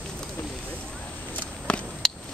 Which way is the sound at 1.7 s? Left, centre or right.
Centre.